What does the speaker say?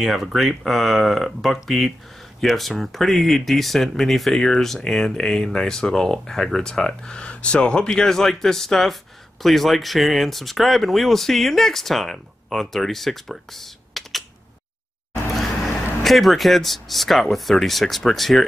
You have a great Buckbeak. You have some pretty decent minifigures and a nice little Hagrid's hut. So hope you guys like this stuff. Please like, share, and subscribe, and we will see you next time on 36 Bricks. Hey Brickheads, Scott with 36 Bricks here,